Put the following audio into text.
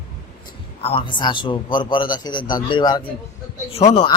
আমার কাছে আসো, পরে পরে দেখি দাঁত বেরিয়ে বার। শোনো।